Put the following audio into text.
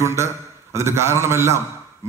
ഉണ്ട്. അതിന്റെ കാരണമെല്ലാം.